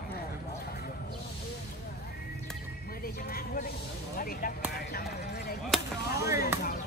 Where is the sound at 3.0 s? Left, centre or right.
Left.